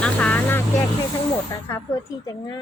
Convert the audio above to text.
นะคะนาคแยกให้ทั้งหมดนะคะ เพื่อที่จะง่าย